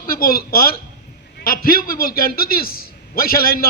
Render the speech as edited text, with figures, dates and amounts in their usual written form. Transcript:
People or a few people can do this. Why shall I not?